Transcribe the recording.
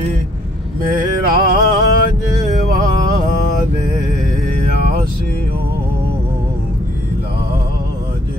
मेराज वाले आसियों की लाज।